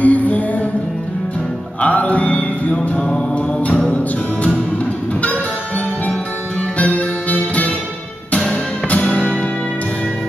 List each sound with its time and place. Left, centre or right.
0.0 s music: left
1.8 s music: left
3.0 s mantra: centre
3.6 s music: left
6.8 s music: left
8.3 s music: centre